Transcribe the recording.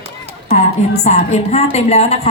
ค่ะ M3 M5 เต็มแล้วนะคะ